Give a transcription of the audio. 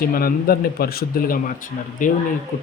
మనందరినీ పరిశుద్ధులుగా మార్చినారు. దేవుని.